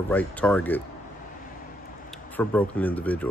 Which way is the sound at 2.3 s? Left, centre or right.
Centre.